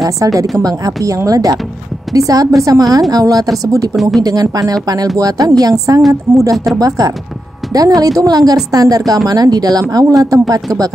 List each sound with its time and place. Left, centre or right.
0.0 s a woman's voice: right
3.9 s speech: centre
4.2 s a woman's voice: right
6.5 s speech: centre
6.8 s a woman's voice: right